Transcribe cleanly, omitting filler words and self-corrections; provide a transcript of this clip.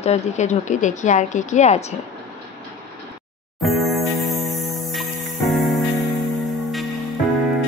দিকে ঢুকি, দেখি আর কি কি আছে।